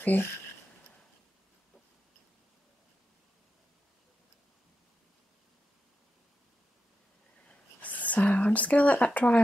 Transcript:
So I'm just going to let that dry